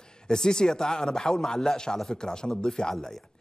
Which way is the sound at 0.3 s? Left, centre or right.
Centre.